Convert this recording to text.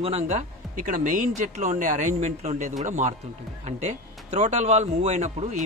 అనుగుణంగా ఇక్కడ మెయిన్ జెట్లో ఉండే అరేంజ్మెంట్లో ఉండేది కూడా మారుతుంటుంది. అంటే throttle wall move అయినప్పుడు ఈ